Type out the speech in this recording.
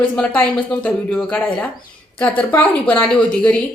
मला टाइमच नव्हता व्हिडिओ काढायला, का तर पाहुणी पण आली होती घरी.